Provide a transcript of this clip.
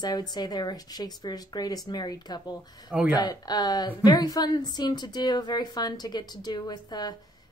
I would say they were Shakespeare's greatest married couple. Oh, yeah. But very fun scene to do, very fun to get to do with